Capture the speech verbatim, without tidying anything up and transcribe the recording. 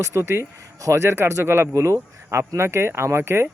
প্রস্তুতি, হজের কার্যকলাপগুলো আপনাকে আমাকে।